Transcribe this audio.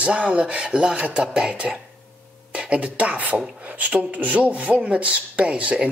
Zalen lagen tapijten. En de tafel stond zo vol met spijzen en